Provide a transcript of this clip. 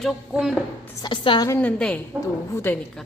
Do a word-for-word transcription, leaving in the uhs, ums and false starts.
조금 쌀쌀했는데 또 오후 되니까.